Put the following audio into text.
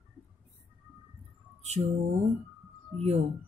જોયો.